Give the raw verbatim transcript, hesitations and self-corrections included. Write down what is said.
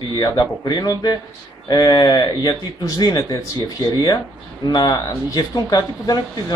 Ανταποκρίνονται, ε, γιατί τους δίνεται έτσι η ευκαιρία να γευτούν κάτι που δεν έχουν τη